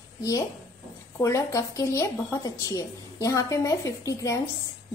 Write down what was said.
ये कोल्ड और कफ के लिए बहुत अच्छी है। यहाँ पे मैं 50 ग्राम्स।